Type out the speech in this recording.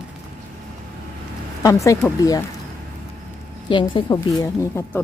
ตำใส่ข้าวเบียร์ แกงใส่ข้าวเบียร์ นี่ค่ะ ต้